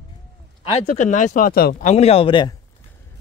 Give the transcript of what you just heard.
I took a nice photo. I'm gonna go over there.